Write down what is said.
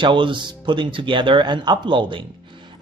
I was putting together and uploading.